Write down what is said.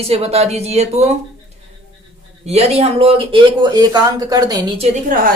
से बता दीजिए। तो यदि हम लोग ए को एकांक कर दें, नीचे दिख रहा।